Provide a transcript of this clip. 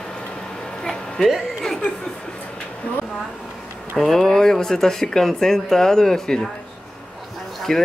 Olha, você tá ficando sentado, meu filho. Que